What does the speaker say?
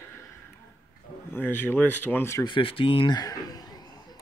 There's your list, 1 through 15.